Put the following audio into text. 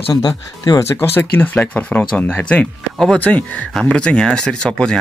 नि त। त्यही भएर चाहिँ कसरी किन फ्ल्याग फरफराउँछ भन्दाखेरि चाहिँ अब चाहिँ हाम्रो चाहिँ यहाँ यसरी सपोज।